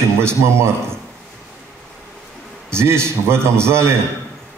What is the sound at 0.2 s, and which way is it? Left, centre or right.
Speech, right.